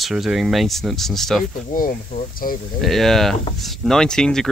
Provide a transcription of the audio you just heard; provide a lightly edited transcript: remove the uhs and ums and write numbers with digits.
Are doing maintenance and stuff. Super warm for October though. Yeah, it's 19 degrees.